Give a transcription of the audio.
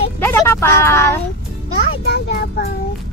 Dadah kapal. Dadah kapal.